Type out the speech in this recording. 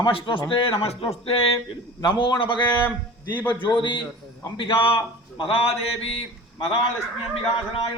நமஸ்தோஸ்தே நமஸ்தோஸ்தே நமோ நமக. தீப ஜோதி அம்பிகா மகாதேவி மகாலட்சுமி அம்பிகாசனாய.